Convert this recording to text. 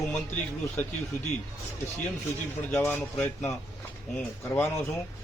ગૃહમંત્રી, ગૃહ સચિવ સુધી કે સીએમ સુધી પણ જવાનો પ્રયત્ન હું કરવાનો છું.